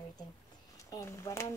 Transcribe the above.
Everything. And what I'm